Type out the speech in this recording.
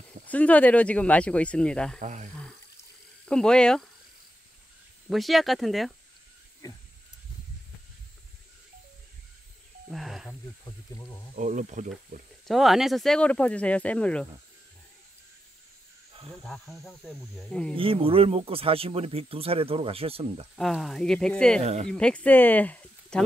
순서대로 지금 마시고 있습니다. 그건 뭐예요? 뭐 씨앗 같은데요? 와. 감귤 퍼줄게 먹어. 얼른 퍼줘. 저 안에서 새 거를 퍼주세요. 새 물로. 이건 다 항상 쇠물이에요. 이 물을 먹고 사신 분이 102살에 돌아가셨습니다. 아, 이게 100세, 100세.